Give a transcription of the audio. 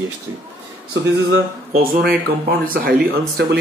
CH3. So this is a ozonide compound. It's a highly unstable